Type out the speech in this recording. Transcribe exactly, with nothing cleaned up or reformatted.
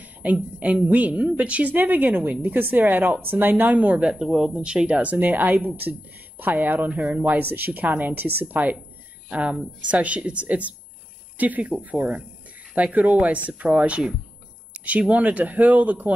and, and win, but she's never going to win because they're adults and they know more about the world than she does, and they're able to pay out on her in ways that she can't anticipate. Um, so she, it's, it's difficult for her. They could always surprise you. She wanted to hurl the coin.